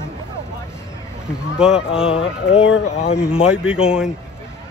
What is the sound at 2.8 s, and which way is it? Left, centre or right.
Speech, left.